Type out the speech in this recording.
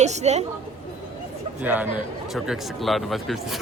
Geçti. Yani çok yakışıklılardı, başka bir şey.